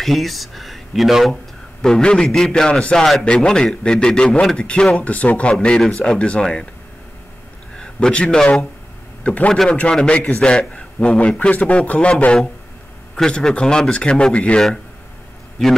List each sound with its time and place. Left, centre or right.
0.0 s a man's voice: centre
7.7 s a man's voice: centre
9.2 s a man's voice: left